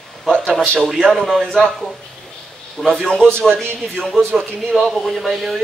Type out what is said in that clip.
Pata mashauriano na wenzako. Kuna viongozi wa dini, viongozi wa kimila wako kwenye maeneo.